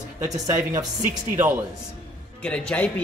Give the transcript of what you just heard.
That's a saving of $60. Get a JB.